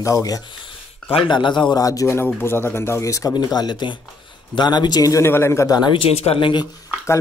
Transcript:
गंदा हो गया, कल डाला था और आज जो है ना वो बहुत ज़्यादा गंदा हो गया। इसका भी निकाल लेते हैं, दाना भी चेंज होने वाला है, इनका दाना भी चेंज कर लेंगे कल।